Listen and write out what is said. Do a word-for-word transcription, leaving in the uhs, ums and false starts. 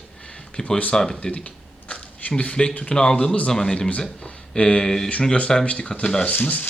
Pipoyu sabitledik. Şimdi flake tütünü aldığımız zaman elimize e, şunu göstermiştik hatırlarsınız.